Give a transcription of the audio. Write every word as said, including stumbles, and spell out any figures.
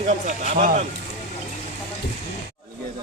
হ্যাঁ।